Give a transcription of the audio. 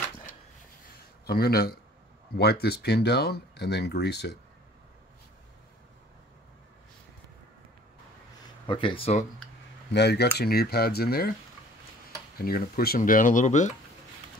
I'm going to wipe this pin down and then grease it. Okay, so now you've got your new pads in there, and you're going to push them down a little bit.